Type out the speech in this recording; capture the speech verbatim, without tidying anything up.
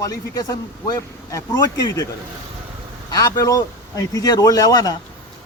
Qualification કોઈ approve જ કેવી રીતે કરે? આ પેલો અહીંથી જે રોડ લેવાના.